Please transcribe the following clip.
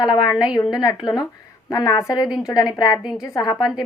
గలవాడినై యుండునట్లును నన్ను ఆశీర్వదించుడని ప్రార్థించి సహపంక్తి.